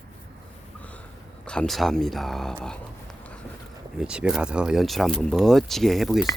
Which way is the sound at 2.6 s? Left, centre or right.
Centre.